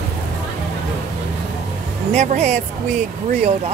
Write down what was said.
Never had squid grilled.